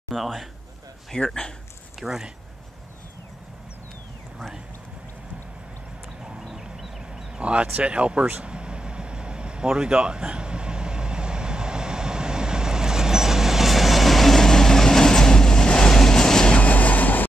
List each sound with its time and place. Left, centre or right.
0.1 s a man's voice: centre
1.1 s a man's voice: centre
2.0 s speech: centre
6.2 s horse: right
6.5 s vehicle: centre
7.3 s speech: right
8.4 s vehicle: right; by 16.5 s centre
16.5 s vehicle: left